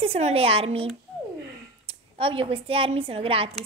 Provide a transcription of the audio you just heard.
Queste sono le armi. Ovvio, queste armi sono gratis.